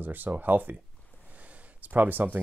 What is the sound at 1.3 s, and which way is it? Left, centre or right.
Gasp, right.